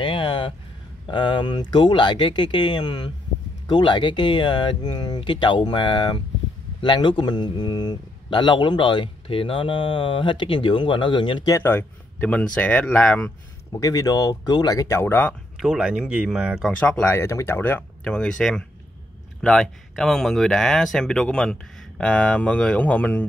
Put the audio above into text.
Cứu lại cái chậu mà lan nước của mình đã lâu lắm rồi thì nó hết chất dinh dưỡng và nó gần như nó chết rồi. Thì mình sẽ làm một cái video cứu lại cái chậu đó, cứu lại những gì mà còn sót lại ở trong cái chậu đó cho mọi người xem. Rồi, cảm ơn mọi người đã xem video của mình. Mọi người ủng hộ mình.